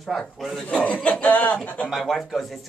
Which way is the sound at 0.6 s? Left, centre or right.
Left.